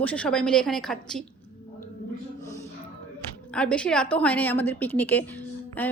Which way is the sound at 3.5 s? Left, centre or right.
Centre.